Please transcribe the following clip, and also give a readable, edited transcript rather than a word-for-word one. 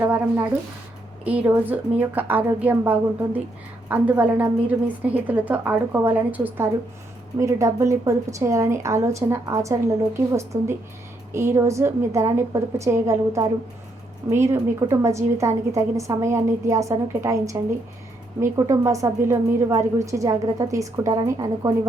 శుక్రవారం నాడు ఈరోజు మీ యొక్క ఆరోగ్యం బాగుంటుంది. అందువలన మీరు మీ స్నేహితులతో ఆడుకోవాలని చూస్తారు. మీరు డబ్బుల్ని పొదుపు చేయాలని ఆలోచన ఆచరణలోకి వస్తుంది. ఈరోజు మీ ధనాన్ని పొదుపు చేయగలుగుతారు. మీరు మీ కుటుంబ జీవితానికి తగిన సమయాన్ని, ధ్యాసను కేటాయించండి. మీ కుటుంబ సభ్యులు మీరు వారి గురించి జాగ్రత్త తీసుకుంటారని అనుకోని.